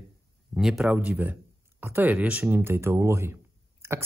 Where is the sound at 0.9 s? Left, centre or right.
Right.